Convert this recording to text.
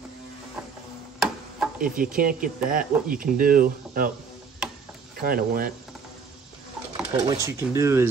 If you can't get that, what you can do, oh, kind of went. But what you can do is